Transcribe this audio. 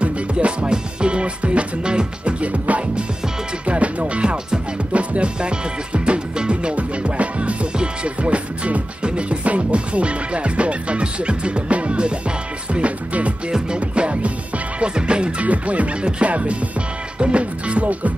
You just might get on stage tonight and get light. But you gotta know how to act. Don't step back, 'cause if you do, then you know you're whack. So get your voice in tune, and if you sing or croon, then blast off like a ship to the moon where the atmosphere is dense, there's no gravity, causing pain to your brain like a cavity. Don't move too slow, 'cause